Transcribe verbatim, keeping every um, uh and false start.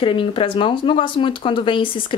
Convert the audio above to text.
Creminho pras mãos. Não gosto muito quando vem esses